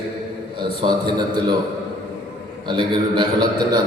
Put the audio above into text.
സ്വാധീനത്തിലോ അല്ലെങ്കിൽ ഒരു ബഹളത്തിന്റെ.